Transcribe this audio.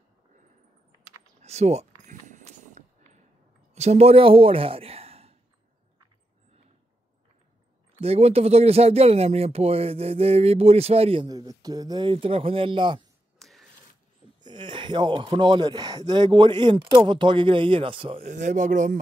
Så. Och sen borrar jag hål här. Det går inte att få tag i reservdelar nämligen på, vi bor i Sverige nu, vet du. Det är internationella, ja, journaler. Det går inte att få tag i grejer alltså. Det är bara att glömma.